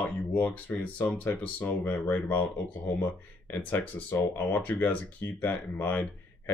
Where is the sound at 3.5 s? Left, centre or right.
Left.